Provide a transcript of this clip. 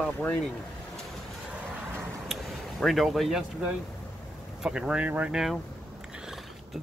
Stop raining. Rained all day yesterday. Fucking raining right now. The